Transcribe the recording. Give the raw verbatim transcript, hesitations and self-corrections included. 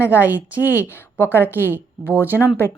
ఇచ్చి ఒకరికి భోజనం పెట్టి.